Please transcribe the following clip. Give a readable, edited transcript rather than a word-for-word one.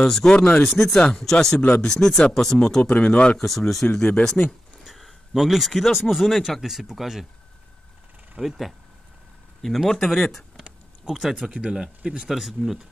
Zgornja resnica, včasih je bila besnica, pa smo to preimenovali, ker so bili vsi ljudje besni. No, glih skidali smo zunaj, čakajte, se pokaže. A vidite? In ne morete verjeti, koliko cajt sva kidala, 45 minut.